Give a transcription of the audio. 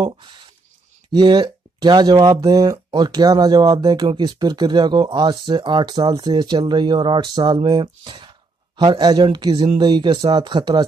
ये क्या जवाब दें और क्या ना जवाब दें, क्योंकि इस प्रक्रिया को आज से 8 साल से ये चल रही है और 8 साल में हर एजेंट की ज़िंदगी के साथ ख़तरा।